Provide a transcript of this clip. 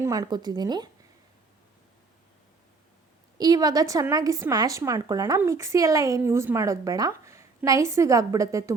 ಮಾಡ್ಕೋತಿದ್ದೀನಿ. ಇವಾಗ ಚೆನ್ನಾಗಿ ಸ್ಮ್ಯಾಶ್ ಮಾಡ್ಕೊಳ್ಳೋಣ. ಮಿಕ್ಸಿ ಎಲ್ಲ ಏನು ಯೂಸ್ ಮಾಡೋದು ಬೇಡ, ನೈಸಿಗೆ ಆಗಿಬಿಡುತ್ತೆ.